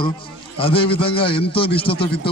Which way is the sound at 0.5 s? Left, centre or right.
Centre.